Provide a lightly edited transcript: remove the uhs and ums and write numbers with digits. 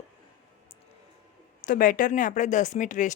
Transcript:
તો બેટરને આપણે 10 minute rest.